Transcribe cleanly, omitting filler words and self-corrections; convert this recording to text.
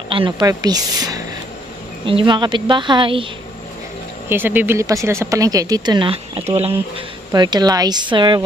Ano, per piece. Yan yung mga kapitbahay. Kaysa bibili pa sila sa palengke, dito na. At walang fertilizer.